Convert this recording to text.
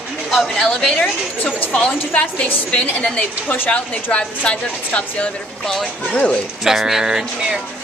Of an elevator, so if it's falling too fast, they spin and then they push out and they drive the sides up. It stops the elevator from falling. Really? Trust me, I'm an engineer.